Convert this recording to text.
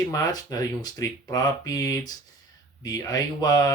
Match na yung Street Profits, DIY,